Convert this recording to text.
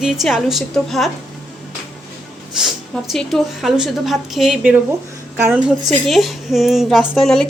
দিয়েছি আলু সেদ্ধ ভাত। ভাবছি একটু আলু সেদ্ধ ভাত খেয়েই বেরোবো, কারণ হচ্ছে গিয়ে রাস্তায় নালে।